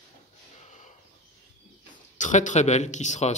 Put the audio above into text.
Très très belle, qui sera